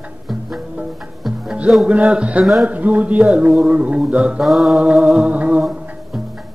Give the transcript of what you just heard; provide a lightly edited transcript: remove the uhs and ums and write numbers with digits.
زوجنا في حماك جود يا نور الهدى طه.